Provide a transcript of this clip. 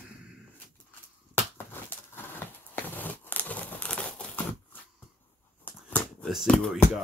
Let's see what we got.